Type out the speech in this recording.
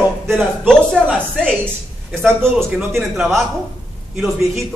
De las 12 a las 6 están todos los que no tienen trabajo y los viejitos.